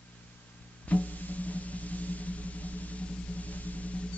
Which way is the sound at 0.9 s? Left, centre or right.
Left.